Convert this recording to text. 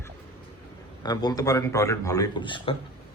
বলতে পারেন টয়লেট ভালোই পরিষ্কার।